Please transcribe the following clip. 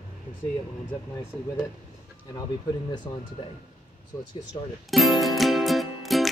You can see it lines up nicely with it, and I'll be putting this on today. So let's get started.